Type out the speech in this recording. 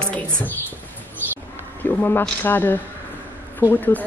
Los geht's. Die Oma macht gerade Fotos.